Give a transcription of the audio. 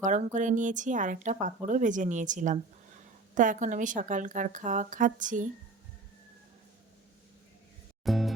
গরম করে নিয়েছি আর একটা পাঁপড়ও ভেজে নিয়েছিলাম। তো এখন আমি সকালকার খাওয়া খাচ্ছি।